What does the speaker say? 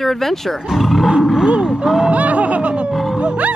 Adventure. Ooh.